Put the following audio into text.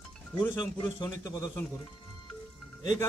পুরুষ এবং পুরুষ ছৌ নৃত্য প্রদর্শন করুক। এই।